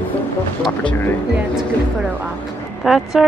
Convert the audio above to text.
Opportunity. Yeah, it's a good photo op. That's our